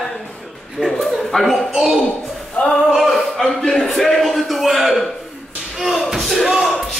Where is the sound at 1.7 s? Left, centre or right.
Centre.